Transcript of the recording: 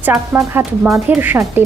চাকমাঘাট বাঁধের 7টি।